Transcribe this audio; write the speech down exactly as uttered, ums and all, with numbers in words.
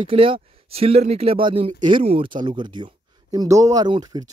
निकलिया, sealer निकले बाद में एरू और चालू कर दियो। इम दो बार ऊँट फिर।